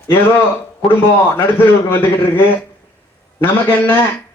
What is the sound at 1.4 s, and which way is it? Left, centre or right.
A man's voice, left.